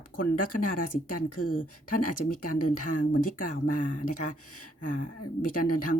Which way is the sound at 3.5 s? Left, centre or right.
Left.